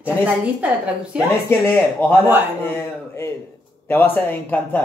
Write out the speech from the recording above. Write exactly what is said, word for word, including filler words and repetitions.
¿Ya está lista la traducción? Tenés que leer, ojalá Bueno. eh, eh, te vas a encantar.